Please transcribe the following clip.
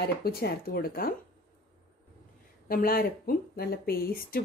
അരപ്പ് ചേർത്ത് കൊടുക്കാം. നമ്മൾ അരപ്പും നല്ല പേസ്റ്റ്.